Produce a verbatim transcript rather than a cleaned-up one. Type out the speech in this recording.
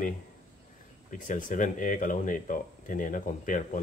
Ni Pixel seven A ka lo nei tawh te nena compare pawn.